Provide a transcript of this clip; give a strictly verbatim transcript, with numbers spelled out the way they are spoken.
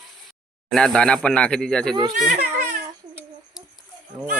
અને આ ધાના પણ નાખી દીધા છે દોસ્તો. હું.